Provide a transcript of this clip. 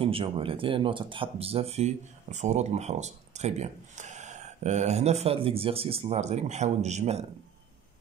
نجاوبوا على هذه لأنه تتحط بزاف في الفروض المحروسة. Très bien. هنا في هذا l'exercice الله يرضي عليك نحاول نجمع.